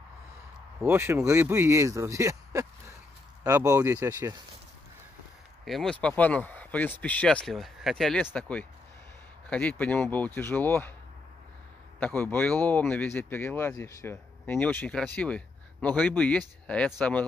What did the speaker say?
В общем, грибы есть, друзья. Обалдеть вообще. И мы с папаном, в принципе, счастливы. Хотя лес такой, ходить по нему было тяжело. Такой буреломный, везде перелази, все. И не очень красивый. Но грибы есть, а это самое